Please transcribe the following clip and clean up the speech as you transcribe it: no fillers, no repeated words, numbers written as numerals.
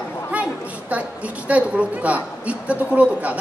はい。行きたいところとか行ったところとか。